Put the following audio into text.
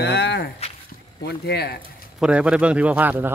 ม่วนแท้ ผู้ใดบ่ได้เบิ่งถือว่าพลาดเลยนะครับ